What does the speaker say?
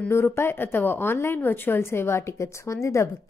300 ರೂಪಾಯಿ ಅಥವಾ online virtual ಸೇವಾ ಟಿಕೆಟ್ಸ್ ಹೊಂದಿದ.